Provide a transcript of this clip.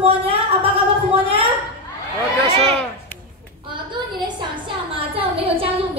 Semuanya, apa kabar semuanya? Luar biasa. 各位，你能想象吗？在我没有加入。